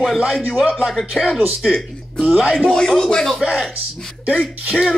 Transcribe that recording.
Light you up like a candlestick. Light you up with facts. They cannot.